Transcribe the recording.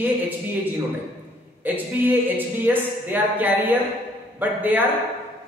HbA genotype. HbA, HbS, they are carrier, but they are